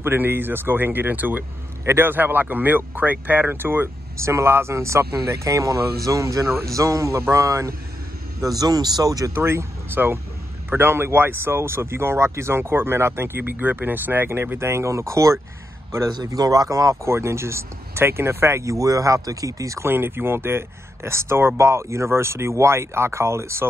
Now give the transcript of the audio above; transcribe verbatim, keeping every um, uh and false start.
Than these, let's go ahead and get into it. It does have like a milk crate pattern to it, symbolizing something that came on a Zoom gener Zoom LeBron, the Zoom Soldier three. So predominantly white sole. So if you're gonna rock these on court, man, I think you'll be gripping and snagging everything on the court. But as, if you're gonna rock them off court, then just taking the fact you will have to keep these clean if you want that, that store-bought university white, I call it. So.